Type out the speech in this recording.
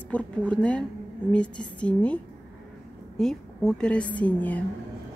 Пурпурная вместе с синей и опера синяя.